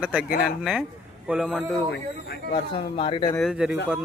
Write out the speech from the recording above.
తగ్గిన వెంటనే పొలమంటూ వర్షం మార్కెట్ అనేది జరిగిపోతుంది.